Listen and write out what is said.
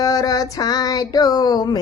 છાંટ્યો.